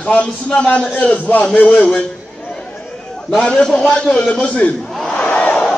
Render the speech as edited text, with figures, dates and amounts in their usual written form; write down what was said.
58,000 bama ewewe. Nabefwe khwanyolelemo sina?